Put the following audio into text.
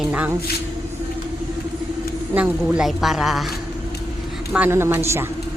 Ng gulay para maano naman siya.